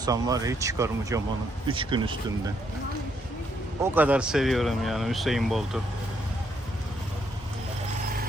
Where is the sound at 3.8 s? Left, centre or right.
Centre.